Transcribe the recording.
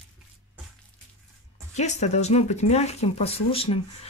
Тесто должно быть мягким, послушным.